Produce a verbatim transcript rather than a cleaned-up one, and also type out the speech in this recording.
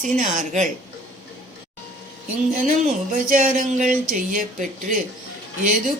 பேசினார்கள். இங்ஙனம் உபசாரங்கள் செய்யப்பெற்று எது.